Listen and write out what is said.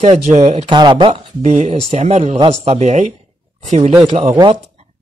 إنتاج الكهرباء باستعمال الغاز الطبيعي في ولاية الأغواط.